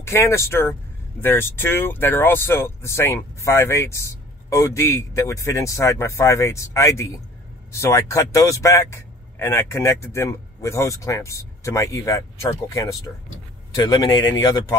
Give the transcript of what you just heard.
Canister, there's two that are also the same 5/8 OD that would fit inside my 5/8 ID. So I cut those back and I connected them with hose clamps to my Evac charcoal canister to eliminate any other